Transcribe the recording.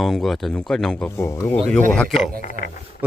나온 것 같아. 눈깔이 나온 것 같고, 요거 학교.